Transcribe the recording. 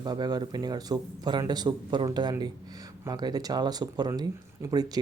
బాబాయ్ గారు, పిన్ని గారు, సూపర్ అంటే సూపర్ ఉంటుందండి. మాకైతే చాలా సూపర్ ఉంది. ఇప్పుడు.